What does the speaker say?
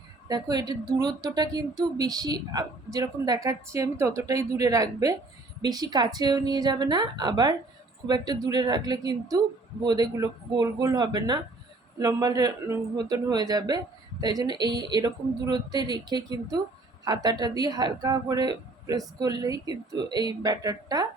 দেখো, এটার দূরত্বটা কিন্তু বেশি, যেরকম দেখাচ্ছি আমি ততটাই দূরে রাখবে, বেশি কাছেও নিয়ে যাবে না, আবার খুব একটা দূরে রাখলে কিন্তু বোঁদেগুলো গোল গোল হবে না, লম্বা মতন হয়ে যাবে। তাই জন্য এরকম দূরত্বে রেখে কিন্তু হাতাটা দিয়ে হালকা করে প্রেস করলেই কিন্তু এই ব্যাটারটা।